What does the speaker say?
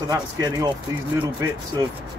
So that's getting off these little bits of